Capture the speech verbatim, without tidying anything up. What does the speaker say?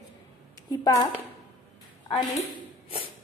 ही पहा आणि.